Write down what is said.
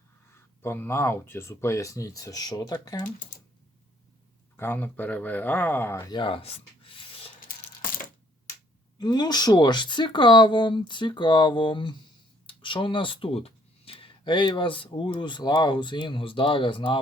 По Наутізу поясніть, це що таке? Кано переве. А, ясно. Ну що ж, цікаво, цікаво. Що у нас тут? Ейваз, Урус, Лагус, Інгус, Дагас.